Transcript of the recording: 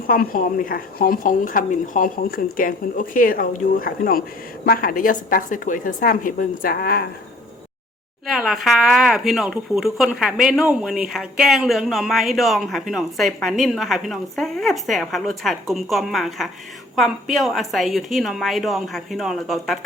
ความหอมนี่ค่ะหอมของขมิ้นหอมของเครื่องแกงเพิ่นโอเคเอาอยู่ค่ะ พี่น้องมาค่ะเดี๋ยวจะตักใส่ถ้วยใส่ซ้ำให้เบิ่งจ้า แล้วล่ะค่ะ พี่น้องทุกผู้ทุกคนค่ะ เมนูมื้อนี้ค่ะ แกงเหลืองหน่อไม้ดองค่ะ พี่น้องใส่ปลานิ่นเนาะค่ะ พี่น้องแซ่บแซ่บค่ะรสชาติกลมกล่อมมากค่ะ ความเปรี้ยวอาศัยอยู่ที่หน่อไม้ดองค่ะ พี่น้องแล้วก็ตัด